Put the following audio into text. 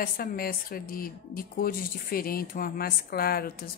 Essa mescla de cores diferentes, umas mais claras, outras.